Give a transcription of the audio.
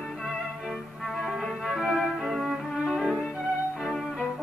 (no speech)